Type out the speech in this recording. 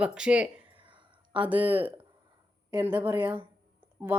പക്ഷേ അത് എന്താ പറയുക.